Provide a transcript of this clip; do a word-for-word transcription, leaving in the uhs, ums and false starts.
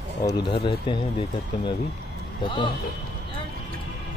और उधर रहते हैं, देख करके मैं अभी कहते हैं।